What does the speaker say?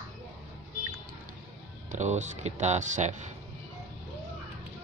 Terus kita save.